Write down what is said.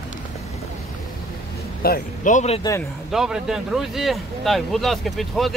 Так, добрий день, друзі. Так, будь ласка, підходимо.